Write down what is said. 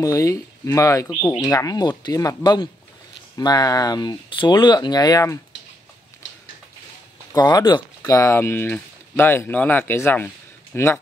Mới mời các cụ ngắm một cái mặt bông mà số lượng nhà em có được. Đây nó là cái dòng ngọc.